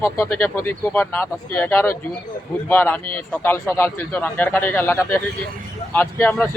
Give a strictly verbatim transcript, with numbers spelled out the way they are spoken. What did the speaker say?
পক্ষ থেকে প্রদীপ কুমার নাথ। আজকে এগারো জুন বুধবার, আমি সকাল সকাল শিলচর রাঙ্গিরখাড়ি এলাকাতে এসেছি। আজকে আমরা।